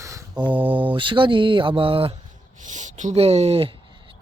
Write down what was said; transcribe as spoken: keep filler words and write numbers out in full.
어, 시간이 아마 두 배.